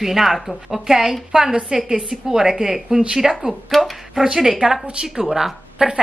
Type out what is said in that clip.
Più in alto, ok? Quando siete sicure che coincida tutto, procedete alla cucitura. Perfetto.